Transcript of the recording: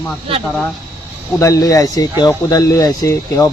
মারছে তারা কোদাল লই আইছে, কেউ কোদাল লই আইছে, কেউ।